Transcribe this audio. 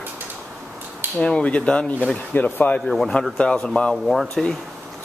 And when we get done, you're going to get a 5-year, 100,000 mile warranty.